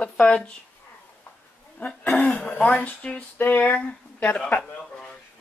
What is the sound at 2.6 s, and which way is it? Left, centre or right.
Speech, left.